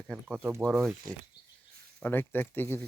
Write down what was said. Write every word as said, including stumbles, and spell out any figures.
দেখেন কত বড় হয়েছে, অনেক দেখতে।